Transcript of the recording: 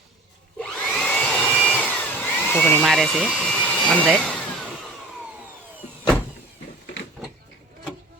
ફૂકણી મારે છે અંદર.